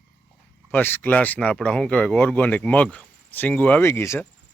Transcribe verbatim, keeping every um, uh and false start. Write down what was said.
First ક્લાસના આપણા શું કહેવાય, ઓર્ગોનિક મગ, સિંગુ આવી ગઈ છે.